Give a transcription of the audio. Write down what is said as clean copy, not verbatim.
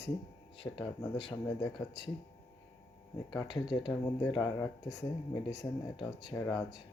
সেটা আপনাদের সামনে দেখাচ্ছি। এই কাঠের যেটার মধ্যে রাখতেছে মেডিসিন, এটা হচ্ছে রাজ।